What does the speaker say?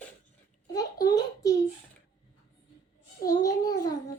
এটা ইঙ্গে কি? ইঙ্গে নিয়ে যাবে।